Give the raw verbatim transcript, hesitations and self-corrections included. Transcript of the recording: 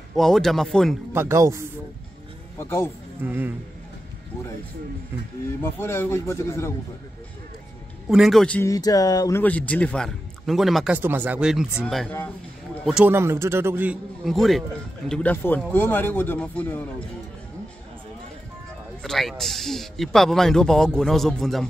Waodha mafoni paGulf. PaGulf? Alright. Mafoni ayo uchimatengesera kupa? Unenge uchiita, unenge uchidhilivhara, unenge une macustomers ako emudzimba, wotoona munhu kutota kuti ngure ndikuda foni. Kuyo mari yekuodha mafoni aona kuti? Right, ipapo manje ndo pawagona uzobvunza.